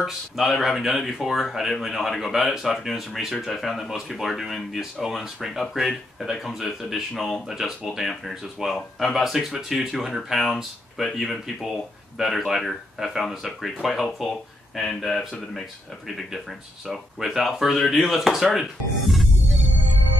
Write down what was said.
Not ever having done it before, I didn't really know how to go about it, so after doing some research, I found that most people are doing this Öhlins spring upgrade, and that comes with additional adjustable dampeners as well. I'm about 6'2", 200 pounds, but even people that are lighter have found this upgrade quite helpful and have said that it makes a pretty big difference. So without further ado, let's get started.